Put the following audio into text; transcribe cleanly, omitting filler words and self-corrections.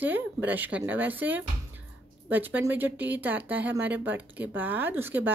से ब्रश करना। वैसे बचपन में जो टीथ आता है हमारे बर्थ के बाद, उसके बाद।